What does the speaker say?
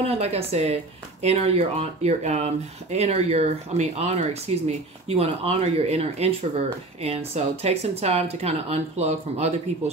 Like I said, honor, excuse me. You want to honor your inner introvert. And so take some time to kind of unplug from other people's.